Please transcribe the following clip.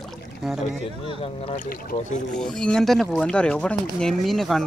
നേരെ നേരെ ഇങ്ങനെ തന്നെ പോവാ. എന്താ പറയുക, ഇവിടെ നെമ്മീനെ.